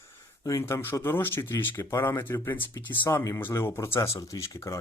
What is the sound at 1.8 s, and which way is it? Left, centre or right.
Speech, left.